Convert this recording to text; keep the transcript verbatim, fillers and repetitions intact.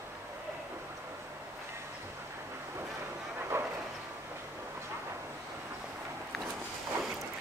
(no speech)